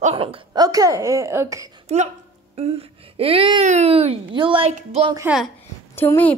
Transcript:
Oh, okay. No. Ew, you like block, huh? To me.